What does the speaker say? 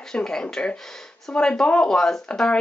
Counter. So what I bought was a Barry